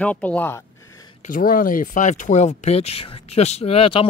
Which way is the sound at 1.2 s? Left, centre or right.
Left.